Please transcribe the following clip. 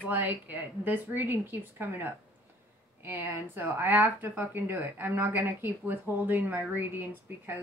Like, this reading keeps coming up. And so I have to fucking do it. I'm not going to keep withholding my readings because